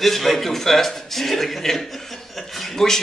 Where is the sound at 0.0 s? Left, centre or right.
Centre.